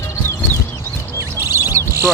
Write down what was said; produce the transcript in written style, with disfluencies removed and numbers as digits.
对。